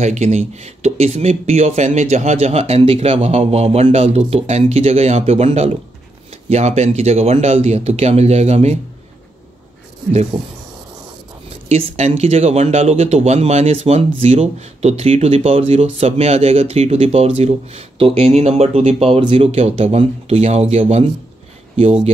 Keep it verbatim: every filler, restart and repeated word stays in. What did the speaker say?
है कि नहीं। तो इसमें P of N में जहाँ जहाँ एन दिख रहा है वहाँ वहाँ वन डाल दो, तो एन की जगह यहाँ पे वन डालो, यहाँ पे एन की जगह वन डाल दिया तो क्या मिल जाएगा हमें, देखो इस एन की जगह वन डालोगे तो one minus one zero, तो three to the power zero सब में आ जाएगा, three to the power zero. तो any number to the power zero क्या होता है, वन, तो यहाँ हो गया वन, ये हो गया।